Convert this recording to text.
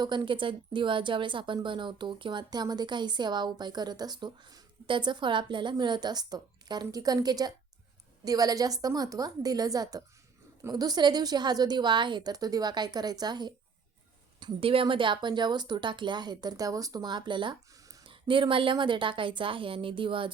कणकेचा दिवा ज्यावेळेस आपण बनवतो किंवा त्यामध्ये काही सेवा उपाय करत असतो त्याचं फळ आपल्याला मिळत असतं, कारण की कणकेच्या दिवाला जास्त महत्त्व दिलं जातं. मग दुसऱ्या दिवशी हा जो दिवा आहे तर तो दिवा काय करायचा आहे, दिव्यामध्ये आपण ज्या वस्तू टाकल्या आहेत तर त्या वस्तू मग आपल्याला निर्माल्यामध्ये टाकायचा आहे आणि दिवा.